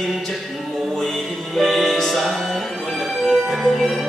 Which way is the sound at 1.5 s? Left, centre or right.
Centre.